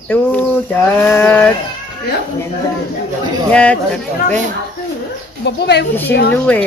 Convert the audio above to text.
Tub cov thiab cov peb sib hlub.